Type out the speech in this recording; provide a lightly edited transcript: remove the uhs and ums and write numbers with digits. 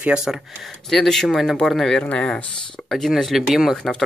Профессор. Следующий мой набор, наверное, один из любимых на втором.